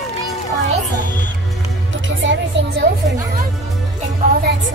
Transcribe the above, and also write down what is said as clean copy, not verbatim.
Or is it? Because everything's over now, and all that's